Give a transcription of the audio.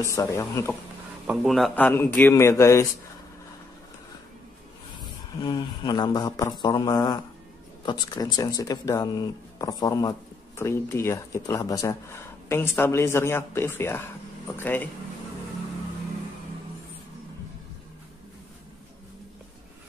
Besar ya untuk penggunaan game ya guys. Menambah performa touchscreen sensitif dan performa 3D ya, gitulah bahasanya. Ping stabilizernya aktif ya. Oke.